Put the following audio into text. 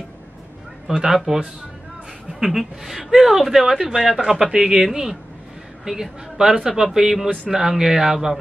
O, tapos? Hindi na ako pati ba yata kapati keni? Para sa pa-famous na ang yayabang.